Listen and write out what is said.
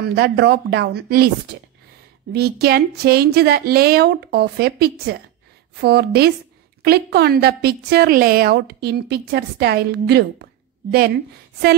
The drop-down list. We can change the layout of a picture. For this, click on the picture layout in picture style group. Then select